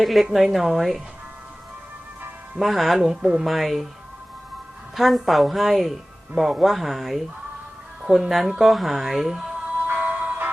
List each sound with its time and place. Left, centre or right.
0.0 s speech: centre
2.6 s speech: centre
4.9 s speech: centre
8.0 s speech: centre
8.5 s speech: centre
9.8 s music: right